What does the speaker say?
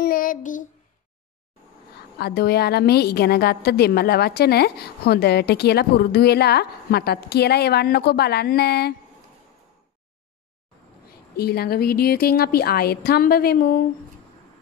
නදී. අද ඔයාලා මේ ඉගෙන ගත්ත දෙමළ වචන හොඳට කියලා පුරුදු වෙලා මටත් කියලා එවන්නකෝ බලන්න. ඊළඟ වීඩියෝ එකෙන් අපි ආයෙත් හම්බ වෙමු.